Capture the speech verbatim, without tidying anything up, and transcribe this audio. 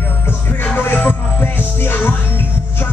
Paranoia from my past still hunting.